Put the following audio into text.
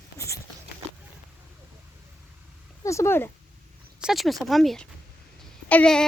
Burası böyle. Saçma sapan bir yer. Evet.